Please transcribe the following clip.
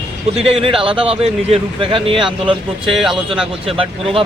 প্রতিটা ইউনিট আলাদাভাবে নিজের রূপরেখা নিয়ে আন্দোলন করছে, আলোচনা করছে, বাট কোনোভাবে।